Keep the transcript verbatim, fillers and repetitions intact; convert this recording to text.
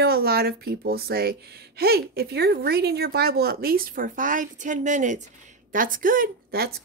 A lot of people say, hey, if you're reading your Bible at least for five to ten minutes, that's good. That's